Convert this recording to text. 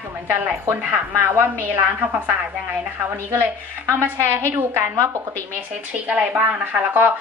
อยู่เหมือนกันหลายคนถามมาว่าเมย์ล้างทำความสะอาดยังไงนะคะ วันนี้ก็เลยเอามาแชร์ให้ดูกันว่าปกติเมย์ใช้ trick อะไรบ้างนะคะ แล้วก็